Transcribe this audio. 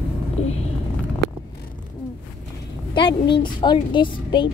That means all this paper.